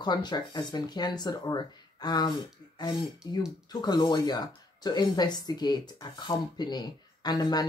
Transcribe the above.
Contract has been canceled, or and you took a lawyer to investigate a company and the